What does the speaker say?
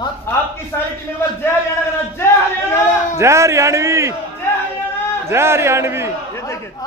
आपकी सारी टीम एक बार जय हरियाणा करना। जय हरियाणा, जय हरियाणवी, जय हरियाणा, जय हरियाणवी। ये देखिए।